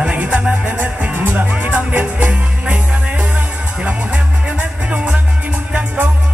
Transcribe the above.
La gitana tiene cintura y también tiene cadera. Si la mujer tiene cintura y mucha.